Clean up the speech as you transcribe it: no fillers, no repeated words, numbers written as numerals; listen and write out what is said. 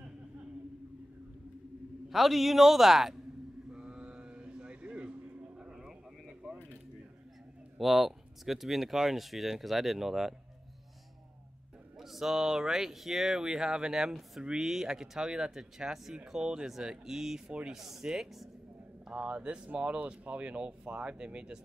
How do you know that? Because I do. I don't know. I'm in the car industry. Well, it's good to be in the car industry then, because I didn't know that. So right here we have an M3. I can tell you that the chassis code is a E46. This model is probably an 05. They made this